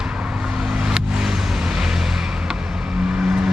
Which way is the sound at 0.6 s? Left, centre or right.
Centre.